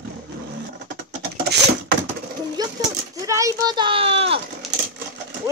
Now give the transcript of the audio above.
공격형 드라이버다!